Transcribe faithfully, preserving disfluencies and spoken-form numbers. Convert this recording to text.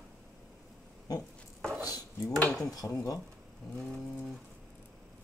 어? 이거랑 좀 다른가? 음...